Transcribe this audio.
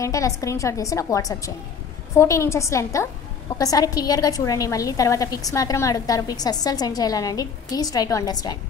అంటే అలా screen shot చేసి నాకు వాట్సాప్ చేయండి. 14 inches length. ఒకసారి క్లియర్గా చూడండి, మళ్ళీ తర్వాత పిక్స్ మాత్రం అడుగుతారు, పిక్స్ అస్సలు send చేయాలనండి. Please try to understand.